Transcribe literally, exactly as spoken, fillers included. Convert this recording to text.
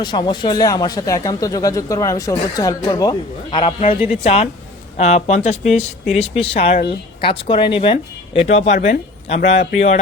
সমস্যা হলে আমার সাথে একান্ত যোগাযোগ করবেন, আমি সর্বোচ্চ হেল্প করব। আর আপনারা যদি চান পঞ্চাশ পিস তিরিশ পিস শাল কাজ করে নেবেন, এটাও পারবেন। আমরা প্রি অর্ডার।